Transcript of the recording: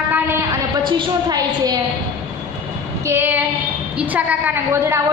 કાકાને. અને પછી શું થાય છે કે ઈચ્છા કાકાને ગોદડા.